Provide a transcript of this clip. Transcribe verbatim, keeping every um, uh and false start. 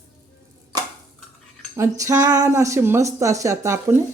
आणि छान अशी मस्त अशी आता आपण.